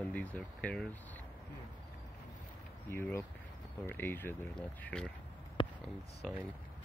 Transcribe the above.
And these are pears. Europe or Asia, they're not sure on the sign.